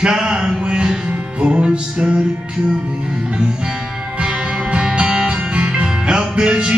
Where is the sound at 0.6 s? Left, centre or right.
Right.